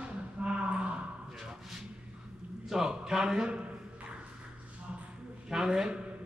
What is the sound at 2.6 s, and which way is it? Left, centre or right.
Speech, centre.